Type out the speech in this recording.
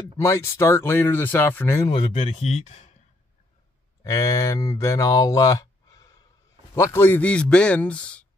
It might start later this afternoon with a bit of heat. And then I'll, luckily these bins